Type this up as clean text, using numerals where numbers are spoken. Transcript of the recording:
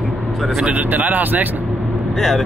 Så er det Men det er dig, der har snacksene. Det er det.